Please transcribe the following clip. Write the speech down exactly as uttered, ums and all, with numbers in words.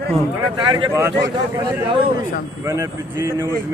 बात हो चुकी थी, मैंने जी न्यूज़।